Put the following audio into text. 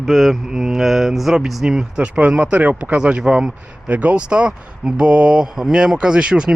By zrobić z nim też pełen materiał, pokazać Wam Ghosta, bo miałem okazję się już nim